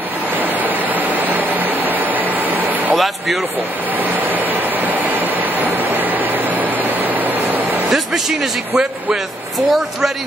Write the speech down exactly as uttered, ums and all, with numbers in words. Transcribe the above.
Oh, that's beautiful. This machine is equipped with four threading